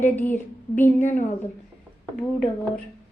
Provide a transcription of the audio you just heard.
Değil. BİM'den aldım. Burada var.